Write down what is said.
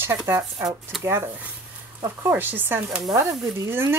Check that out together. Of course, she sent a lot of goodies in.